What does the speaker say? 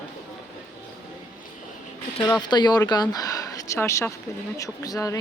Bu tarafta yorgan, çarşaf bölümü çok güzel.